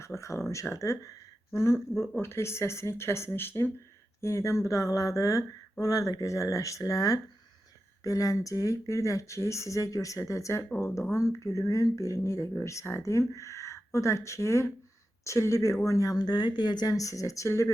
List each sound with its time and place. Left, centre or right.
0.0 s speech: left